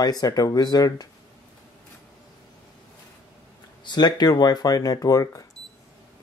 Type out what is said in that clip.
Setup Wizard. Select your Wi-Fi network.